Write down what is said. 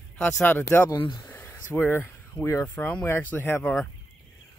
Outside of Dublin is where we are from. We actually have our